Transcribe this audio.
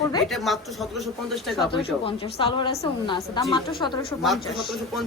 এটা মাত্র 1750 টাকা। 1750। সালোয়ার আছে, ওড়না আছে, দাম মাত্র 1750। মাত্র 1750।